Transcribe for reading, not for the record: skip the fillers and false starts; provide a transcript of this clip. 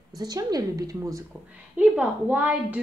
Зачем мне любить музыку? Либо why do